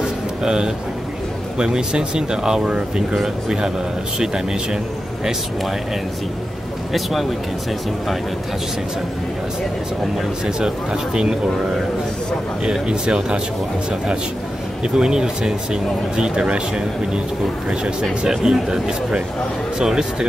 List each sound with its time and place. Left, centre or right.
0.4 s a man's voice: centre
6.9 s speech: centre
10.6 s speech: centre
12.6 s speech: right
14.8 s speech: right
18.2 s a man's voice: centre